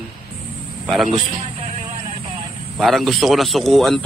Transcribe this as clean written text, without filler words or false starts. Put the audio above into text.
Parang gusto ko na sukuan.